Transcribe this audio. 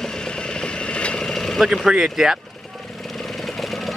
Looking pretty adept.